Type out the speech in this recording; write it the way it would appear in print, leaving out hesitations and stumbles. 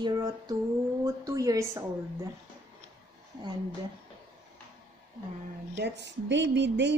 0 to 2 years old. And that's baby.